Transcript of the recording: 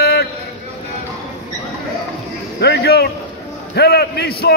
There you go. Head up, knee slide.